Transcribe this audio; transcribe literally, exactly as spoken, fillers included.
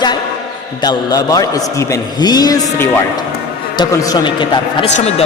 যায়। The labourer is given his reward. তখন শ্রমিককে তার পারিশ্রমিক দেওয়া।